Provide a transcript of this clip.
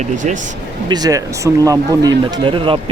Edeceğiz. Bize sunulan bu nimetleri Rabbim